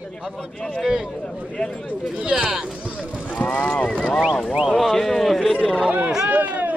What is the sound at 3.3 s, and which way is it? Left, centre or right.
Speech, left.